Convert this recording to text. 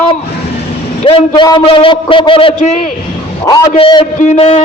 কিন্তু আমরা লক্ষ্য করেছি আগের দিনে।